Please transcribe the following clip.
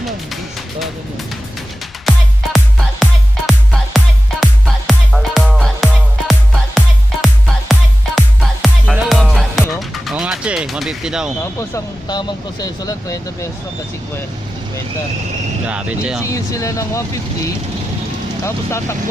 Sila 150 oh. Oo nga, che, 150 daw. Tapos ang tamang proseso lang, 30 pesos lang kasi 50. Grabe, che. Sisingil sila ng 150, tapos tatakbo.